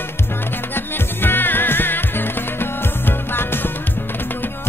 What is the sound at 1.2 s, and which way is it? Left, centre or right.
Music, left.